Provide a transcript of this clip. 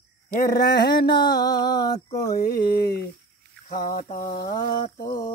है रहना कोई खाता तो।